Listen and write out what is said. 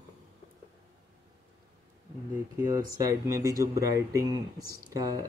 देखिए, और साइड में भी जो ब्राइटिंग